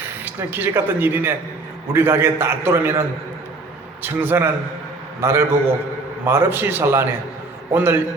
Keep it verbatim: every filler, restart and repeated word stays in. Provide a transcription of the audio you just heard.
진짜 기적 같은 일이네. 우리 가게에 딱 들어오면은 청사는 나를 보고 말없이 살라네. 오늘.